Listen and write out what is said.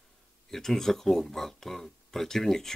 И тут заклумба, то противник.